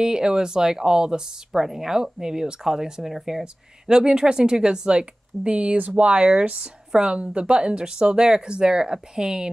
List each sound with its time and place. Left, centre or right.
0.0 s speech: centre
3.0 s speech: centre